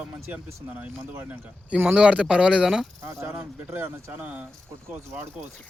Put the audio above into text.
మంచిగా అనిపిస్తుంది అన్న ఈ మందు వాడినాక. ఈ మందు వాడితే పర్వాలేదన్నా? చాలా బెటరే అన్న, చాలా కొట్టుకోవచ్చు, వాడుకోవచ్చు.